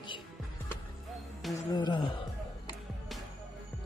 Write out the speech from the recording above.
Muslera.